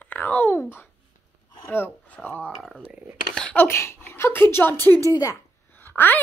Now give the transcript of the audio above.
Ow. Oh, sorry. Okay, how could y'all two do that? I